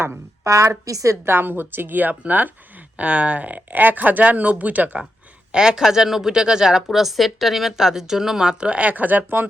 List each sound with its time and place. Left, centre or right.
0.4 s a woman's voice: right
1.2 s speech: right
5.5 s a woman's voice: centre; by 9.5 s right